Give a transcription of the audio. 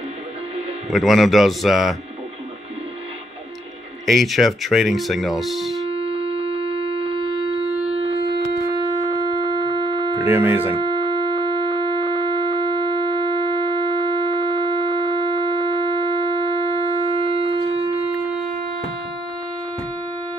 With one of those HF trading signals. Pretty amazing.